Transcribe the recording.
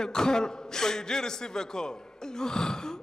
A call. So you did receive a call? No.